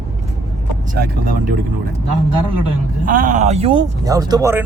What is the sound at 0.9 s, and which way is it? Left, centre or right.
Speech, right.